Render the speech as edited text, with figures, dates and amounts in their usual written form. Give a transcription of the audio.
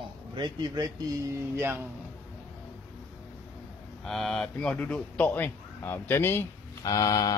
Variety-variety yang tengah duduk top ni. Macam ni.